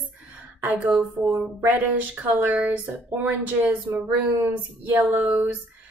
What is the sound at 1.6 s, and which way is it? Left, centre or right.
Speech, right.